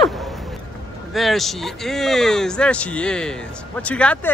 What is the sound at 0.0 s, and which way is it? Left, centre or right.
Vehicle, centre.